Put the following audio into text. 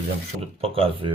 Що тут показую.